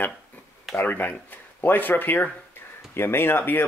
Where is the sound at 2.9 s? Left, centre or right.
Left.